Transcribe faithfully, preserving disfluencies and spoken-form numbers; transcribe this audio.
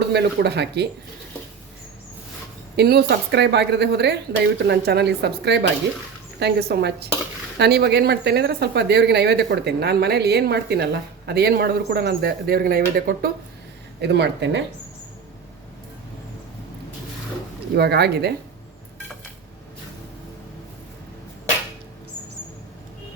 ಮೇಲೂ ಕೂಡ ಹಾಕಿ. ಇನ್ನೂ ಸಬ್ಸ್ಕ್ರೈಬ್ ಆಗಿರದೆ ಹೋದರೆ ದಯವಿಟ್ಟು ನನ್ನ ಚಾನಲಿಗೆ ಸಬ್ಸ್ಕ್ರೈಬ್ ಆಗಿ. Thank you so much. ನಾನು ಇವಾಗ ಏನು ಮಾಡ್ತೇನೆ ಅಂದರೆ ಸ್ವಲ್ಪ ದೇವ್ರಿಗೆ ನೈವೇದ್ಯ ಕೊಡ್ತೇನೆ. ನಾನು ಮನೇಲಿ ಏನು ಮಾಡ್ತೀನಲ್ಲ, ಅದೇನು ಮಾಡಿದ್ರು ಕೂಡ ನಾನು ದೇವ್ರಿಗೆ ನೈವೇದ್ಯ ಕೊಟ್ಟು ಇದು ಮಾಡ್ತೇನೆ. ಇವಾಗ ಆಗಿದೆ.